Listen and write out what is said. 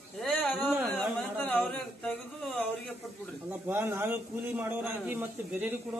ಏ ಮನೆತನ ಅವ್ರೇ ತೆಗೆದು ಅವ್ರಿಗೆ ಕೊಟ್ಬಿಡ್ರಿ. ಅಲ್ಲಪ್ಪ, ನಾವೇ ಕೂಲಿ ಮಾಡೋರಾಗಿ ಮತ್ತೆ ಬೇರೆ ಕೂಡ.